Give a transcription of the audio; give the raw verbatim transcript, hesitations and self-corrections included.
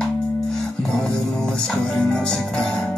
Но вернулась вскоре навсегда.